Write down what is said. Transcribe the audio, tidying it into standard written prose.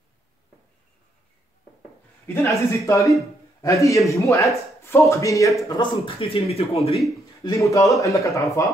إذا عزيزي الطالب، هذه هي مجموعة فوق بنية الرسم التخطيطي الميتوكوندري اللي مطالب أنك تعرفها.